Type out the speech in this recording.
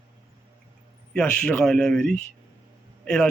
Yaşlıcıq ailə veririk. Elə.